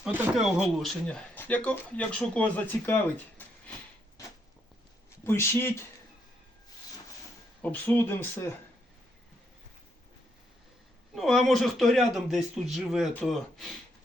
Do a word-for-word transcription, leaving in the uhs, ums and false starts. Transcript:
Отаке оголошення. Яко- Якщо кого зацікавить, пишіть, обсудимо все. Ну, а може, хто рядом десь тут живе, то.